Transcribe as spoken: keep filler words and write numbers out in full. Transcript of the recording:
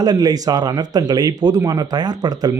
காலநிலை சார் அனர்த்தங்களை போதுமான தயார்படுத்தல்.